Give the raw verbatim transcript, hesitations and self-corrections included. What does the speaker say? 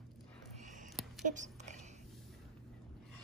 Oops.